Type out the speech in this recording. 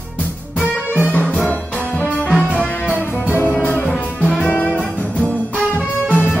(no speech)